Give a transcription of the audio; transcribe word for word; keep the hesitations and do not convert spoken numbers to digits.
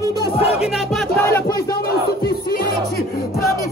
Não dou sangue na batalha, pois não é o suficiente pra me.